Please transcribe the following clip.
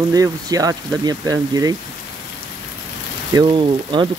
No nervo ciático da minha perna direita. Eu ando.